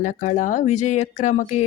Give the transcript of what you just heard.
కళా విజయక్రమకే.